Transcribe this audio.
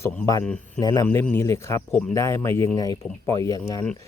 สมบันแนะนำเล่มนี้เลยครับ ผมได้มายังไงผมปล่อยอย่างนั้น